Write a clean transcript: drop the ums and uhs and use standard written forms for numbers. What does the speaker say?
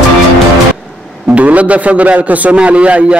Dowladda Federaalka Soomaaliya ayaa.